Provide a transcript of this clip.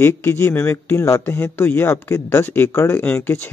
1 kg emamectin लाते हैं तो ये आपके 10 एकड़ के